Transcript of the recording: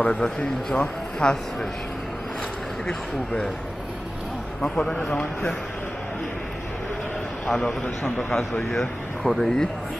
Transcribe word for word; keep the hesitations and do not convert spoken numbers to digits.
وارداتی اینجا هستش. خیلی خوبه. من خودم یه زمانی که علاقه داشتم به غذای کره ای.